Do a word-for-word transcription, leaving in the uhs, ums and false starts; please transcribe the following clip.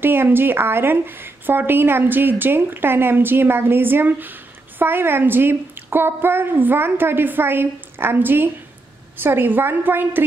Milligrams iron, fourteen milligrams zinc, ten milligrams magnesium, five milligrams copper, one thirty-five milligrams sorry one point three.